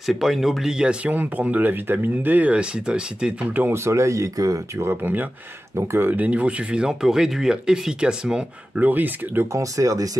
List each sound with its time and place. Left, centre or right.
0.0 s speech: centre
3.7 s speech: right
4.7 s speech: right; by 8.8 s centre
8.8 s speech: right
9.5 s speech: right